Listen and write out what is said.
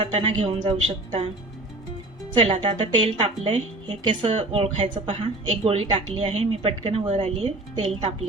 जाताना घेऊन जाऊ शकता. चला, तर आता तेल तापलंय. हे कसं ओळखायचं पहा. एक गोळी टाकली आहे मी, पटकन वर आली आहे, तेल तापलं.